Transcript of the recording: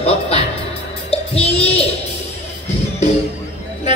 บ่ปากพี่